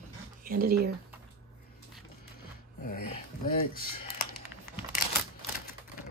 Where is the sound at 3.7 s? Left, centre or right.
Left.